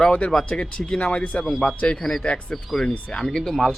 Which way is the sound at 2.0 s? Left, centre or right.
Centre.